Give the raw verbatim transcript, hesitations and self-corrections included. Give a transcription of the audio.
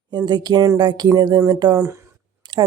എന്തൊക്കെയാണ് ഉണ്ടാക്കിയത് എന്നിട്ടോ.